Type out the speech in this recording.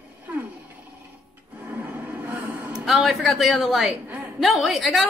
Oh, I forgot the other light. No, wait, I got